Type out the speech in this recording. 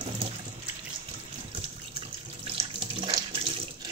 (no speech)